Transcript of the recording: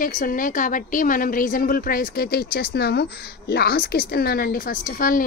ఉన్నాయి కాబట్టి మనం రీజనబుల్ ప్రైస్కి అయితే ఇచ్చేస్తున్నాము. లాస్ట్కి ఇస్తున్నానండి. First of all.